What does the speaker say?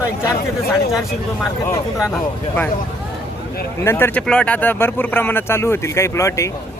400 ते 450 रुपये मार्केट टिकून राहणार. नंतरचे प्लॉट आता भरपूर प्रमाणात चालू होतील, काही प्लॉट आहे.